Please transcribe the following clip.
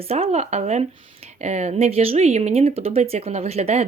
В'язала, але не в'яжу її, мені не подобається, як вона виглядає.